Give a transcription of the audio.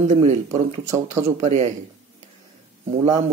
मिळेल, परंतु चौथा जो पर्याय आहे मुला.